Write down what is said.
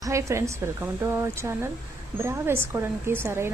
Hi friends, welcome to our channel. Bra వేసుకోవడానికి సరైన